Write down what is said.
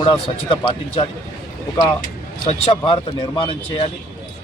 కూడా స్వచ్ఛత పాటించాలి. ఒక స్వచ్ఛ భారత నిర్మాణం చేయాలి.